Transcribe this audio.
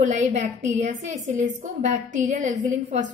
Coli bacteria से, इसीलिए इसको बैक्टीरियल अल्कलीन।